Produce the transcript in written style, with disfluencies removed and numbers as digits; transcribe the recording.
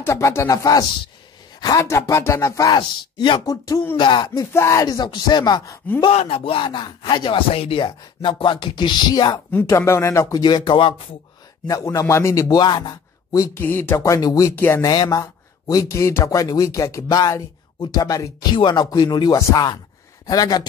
Hatapata nafasi ya kutunga mithali za kusema mbona Bwana hajawasaidia. Na kuhakikishia mtu ambaye unaenda kujiweka wakfu na unamwamini Bwana, wiki hii itakuwa ni wiki ya neema, wiki hii itakuwa ni wiki ya kibali, utabarikiwa na kuinuliwa sana. Nataka.